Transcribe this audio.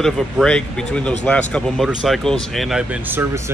Bit of a break between those last couple motorcycles, and I've been servicing.